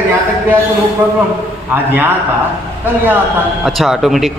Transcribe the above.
यहाँ तक भी आया तो नो प्रॉब्लम, आज यहाँ आता कल यहाँ आता। अच्छा, ऑटोमेटिक।